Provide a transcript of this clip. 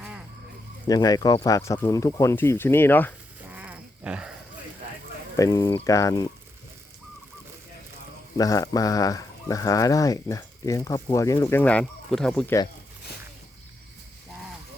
ยังไงก็ฝากสนับสนุนทุกคนที่อยู่ที่นี่เนาะ จ้า อ่ะเป็นการนะฮะมานะหาได้นะเลี้ยงครอบครัวเลี้ยงลูกเลี้ยงหลานผู้เฒ่าผู้แก่ จ้า